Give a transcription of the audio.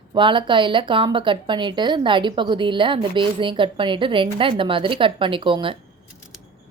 வாழைக்காயில் காம்பை கட் பண்ணிவிட்டு இந்த அடிப்பகுதியில் அந்த பேஸையும் கட் பண்ணிவிட்டு ரெண்டாக இந்த மாதிரி கட் பண்ணிக்கோங்க.